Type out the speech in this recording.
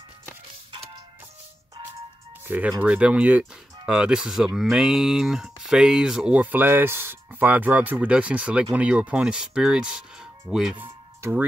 Okay, haven't read that one yet. This is a main phase or flash. 5 drop 2 reduction. Select one of your opponent's spirits with 3.